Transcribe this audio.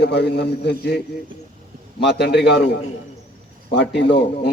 నుంచి మా తండ్రి గారు పార్టీలో.